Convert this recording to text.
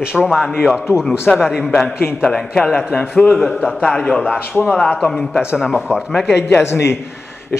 És Románia Turnu Severinben kénytelen, kelletlen fölvette a tárgyalás fonalát, amint persze nem akart megegyezni, és